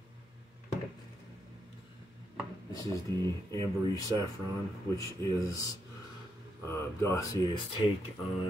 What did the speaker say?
This is the Ambery Saffron, which is Dossier's take on